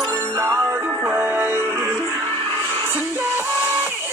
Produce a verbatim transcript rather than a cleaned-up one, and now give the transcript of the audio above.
All the way. Tonight.